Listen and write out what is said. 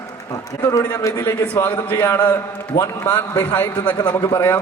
ഇതോടുകൂടി ഞാൻ വേദിയിലേക്ക് സ്വാഗതം ചെയ്യാണ്. One man behind എന്നൊക്കെ നമുക്ക് പറയാം.